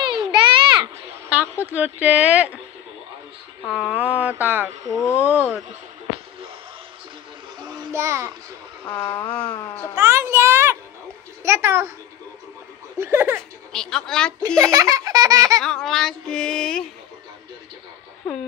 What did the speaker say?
Enggak. Takut loh, Dek. Oh, takut. Enggak. Oh. Tuh kan, lihat. Lihat tuh. Meok lagi. Meok lagi.